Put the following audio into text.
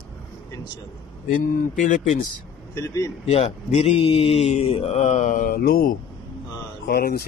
Inshallah. In Philippines. Philippines? Yeah, very low currency.